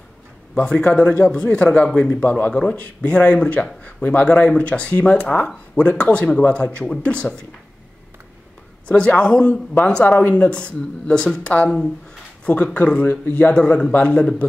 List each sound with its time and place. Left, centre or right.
0.6 s a man's voice: centre
2.2 s speech: left
8.8 s a man's voice: centre
11.5 s speech: left
13.5 s a man's voice: centre